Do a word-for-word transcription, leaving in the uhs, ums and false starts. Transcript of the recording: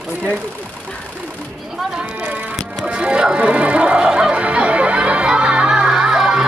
화이팅!